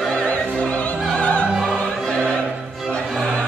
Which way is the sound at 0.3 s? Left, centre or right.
Left.